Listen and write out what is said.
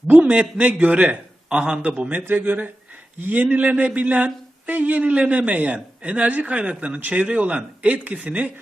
Bu metne göre, ahanda bu metne göre yenilenebilen ve yenilenemeyen enerji kaynaklarının çevreye olan etkisini